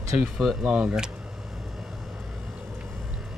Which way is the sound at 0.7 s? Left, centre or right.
Right.